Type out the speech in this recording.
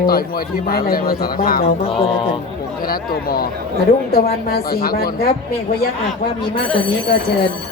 ต่อยมวยที่ ไม้ลายมือทางบ้านเรามากกว่าแล้วกัน ผมชนะตัวมอ รุ่งตะวันมา4,000ครับเมฆพยัคฆ์หากว่ามีมากกว่านี้ก็เชิญ